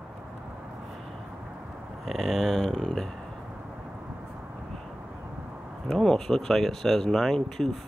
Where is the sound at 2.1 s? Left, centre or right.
Centre.